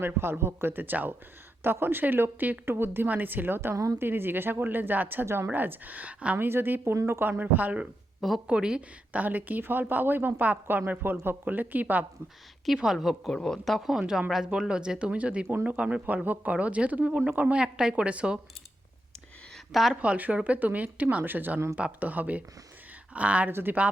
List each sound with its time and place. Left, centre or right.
0.0 s speech: right
5.5 s speech: right
6.3 s speech: right
8.4 s speech: centre
9.2 s speech: right
12.6 s a woman's voice: centre
19.7 s a woman's voice: centre
20.0 s speech: right
23.5 s speech: right